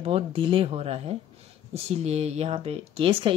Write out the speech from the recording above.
बहुत डिले हो रहा है, इसीलिए यहाँ पे केस का।